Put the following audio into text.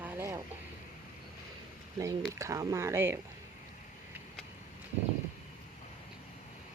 มาแล้ว แมงหวี่ขาวมาแล้ว